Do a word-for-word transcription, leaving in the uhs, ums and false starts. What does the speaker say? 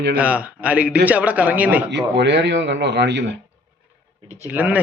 ആ അല്ല, ഇടിച്ച് അവിടെ കറങ്ങിയെന്നേ. ഈ കൊലയാടിയവൻ കണ്ടോ കാണിക്കുന്നേ? ഇല്ലെന്നേ.